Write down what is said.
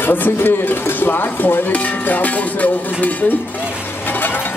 Das sind die schlagfreudigsten Krampusse offensichtlich.